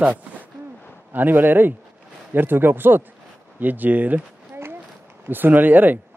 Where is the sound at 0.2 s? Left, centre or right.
Right.